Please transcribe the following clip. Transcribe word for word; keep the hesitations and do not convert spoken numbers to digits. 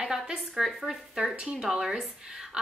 I got this skirt for thirteen dollars.